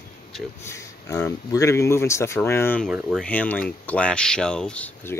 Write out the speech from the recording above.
True. We're going to be moving stuff around. We're handling glass shelves because we